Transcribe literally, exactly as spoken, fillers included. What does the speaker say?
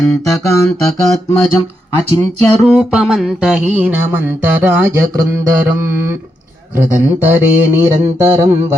అంతకాంతకాత్మజం అచింత్యరూపమంతహీనమంతరాయ కృందరం హృదంతరే నిరంతరం.